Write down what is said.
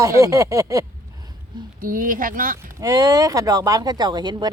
ดีคักเนาะ เออขันดอกบานเขาเจ้าก็เห็นเบิด